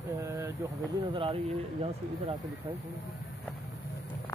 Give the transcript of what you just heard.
जो हवेली नज़र आ रही है, यहाँ से इधर आकर दिखाएँ थोड़ी सी।